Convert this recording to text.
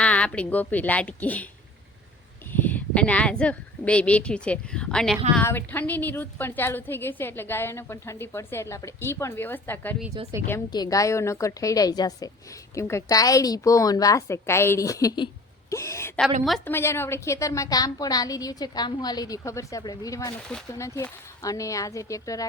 આ આપણી ગોપી લાડકી અને આ જો બે બેઠી છે. અને હા, હવે ઠંડીની ઋત પણ ચાલુ થઈ ગઈ છે, એટલે ગાયોને પણ ઠંડી પડશે, એટલે આપણે એ પણ વ્યવસ્થા કરવી જોશે, કેમ કે ગાયો નકર ઠેડાઈ જશે, કેમ કે કાયડી પવન વાસે કાયડી. તો આપણે મસ્ત મજાનું આપણે ખેતરમાં કામ પણ હાલી રહ્યું છે. કામ હું હાલી રહ્યું ખબર છે, આપણે વીણવાનું ખૂટતું નથી. અને આજે ટ્રેક્ટર.